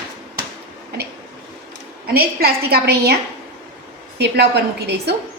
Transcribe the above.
અને એ જ પ્લાસ્ટિક આપણે અહીંયા થેપલા ઉપર મૂકી દઈશું.